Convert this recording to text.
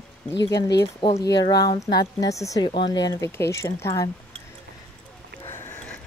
You can live all year round, not necessarily only on vacation time.